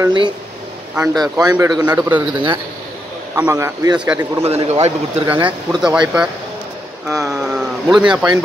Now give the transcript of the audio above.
Palani and கோயம்பேடுக்கு நடுப்புற இருக்குதுங்க. ஆமாங்க, வீனஸ் கேட்டரிங் குடும்பத்தினருக்கு வாய்ப்பு கொடுத்துருக்காங்க. கொடுத்த வாய்ப்பை முழுமையாக பயன்படுத்தி.